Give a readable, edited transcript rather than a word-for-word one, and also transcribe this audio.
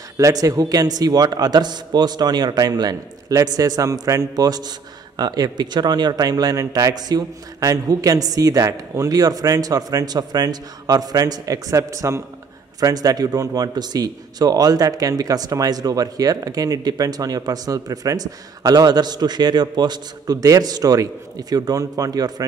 Let's say who can see what others post on your timeline. Let's say some friend posts a picture on your timeline and tags you, and who can see that? Only your friends or friends of friends or friends except some friends that you don't want to see. So all that can be customized over here. Again, it depends on your personal preference. Allow others to share your posts to their story. If you don't want your friends